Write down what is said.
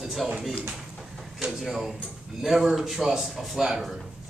To tell me, because, you know, never trust a flatterer.